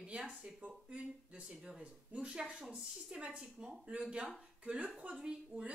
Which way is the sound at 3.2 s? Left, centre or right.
Right.